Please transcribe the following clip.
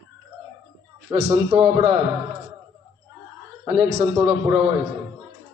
હવે સંતો આપણા અનેક સંતોના પુરાવા છે.